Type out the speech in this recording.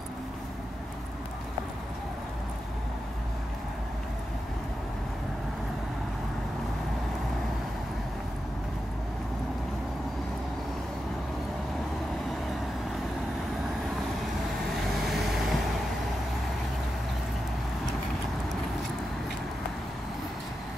(no speech)